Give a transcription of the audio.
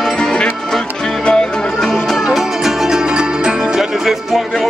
Des trucs qui valent le coup. Il y a des espoirs, des.